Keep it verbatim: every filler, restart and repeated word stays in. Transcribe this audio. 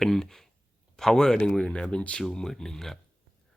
เป็น power หนึ่งหมื่นนะ เป็น shield หมื่นหนึ่งครับ